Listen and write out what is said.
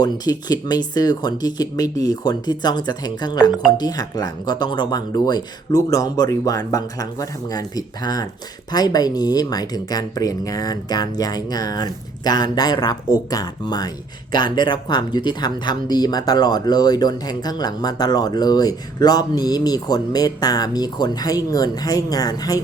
คนที่คิดไม่ซื่อ คนที่คิดไม่ดี คนที่จ้องจะแทงข้างหลัง คนที่หักหลังก็ต้องระวังด้วย ลูกน้องบริวารบางครั้งก็ทำงานผิดพลาด ไพ่ใบนี้หมายถึงการเปลี่ยนงาน การย้ายงาน การได้รับโอกาสใหม่ การได้รับความยุติธรรมทำดีมาตลอดเลย โดนแทงข้างหลังมาตลอดเลย รอบนี้มีคนเมตตา มีคนให้เงินให้งานให้